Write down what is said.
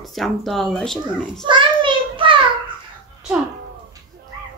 S'jam budalla që po ne. Mami, pa. Qa?